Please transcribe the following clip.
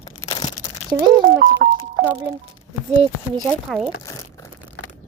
Czy wy też macie taki problem z tymi żelkami?